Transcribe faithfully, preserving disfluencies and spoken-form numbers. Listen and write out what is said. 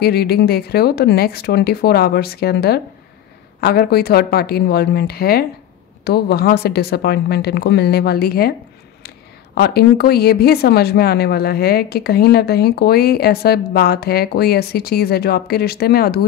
ये रीडिंग देख रहे हो तो next twenty four hours के अंदर अगर कोई third party involvement है तो वहाँ से डिसअपॉइंटमेंट इनको मिलने वाली है। और इनको ये भी समझ में आने वाला है कि कहीं ना कहीं कोई ऐसा बात है, कोई ऐसी चीज़ है जो आपके रिश्ते में अधूरी।